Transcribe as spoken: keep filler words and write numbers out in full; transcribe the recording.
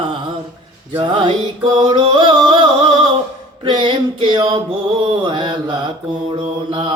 যাই করো, প্রেমকে অবহেলা করো না।